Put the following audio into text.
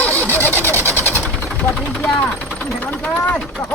પતી ગયા. તું હેરાન કર.